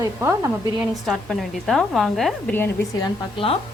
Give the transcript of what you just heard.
இப்போ நம்ம பிரியாணி ஸ்டார்ட் பண்ண வேண்டியதுதான். வாங்க பிரியாணி எப்படி செய்யலான்னு பார்க்கலாம்.